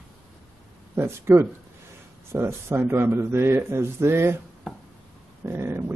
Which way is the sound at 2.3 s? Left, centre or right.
Right.